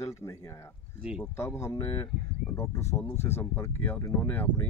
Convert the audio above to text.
Result नहीं आया जी। तो तब हमने डॉक्टर सोनू से संपर्क किया और इन्होंने अपनी।